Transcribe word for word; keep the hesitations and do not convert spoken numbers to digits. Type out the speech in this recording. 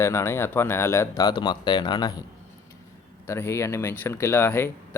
येणार नाही अथवा न्यायालयात दाद मागता येणार नाही. तर हे यांनी मेन्शन केलं आहे.